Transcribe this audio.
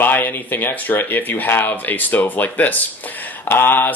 Buy anything extra if you have a stove like this.